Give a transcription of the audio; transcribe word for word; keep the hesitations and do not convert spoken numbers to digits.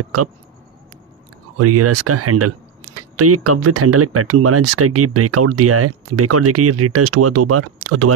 Cup और ये रहा इसका हैंडल। तो ये cup with handle एक पैटर्न बना है जिसका कि ब्रेकआउट दिया है। ब्रेकआउट देखिए ये रिटेस्ट हुआ दो बार और दोबारा।